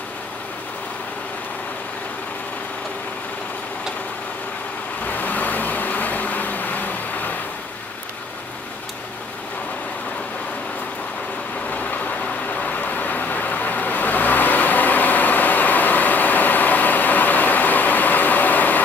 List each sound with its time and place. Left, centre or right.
5.0 s vehicle: left
11.7 s vehicle: left